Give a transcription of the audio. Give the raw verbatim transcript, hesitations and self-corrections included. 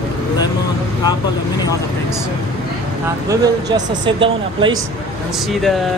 Lemon, apple, and many other things. And we will just uh, sit down a place and see the.